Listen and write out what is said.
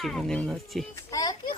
Вони в нас ці.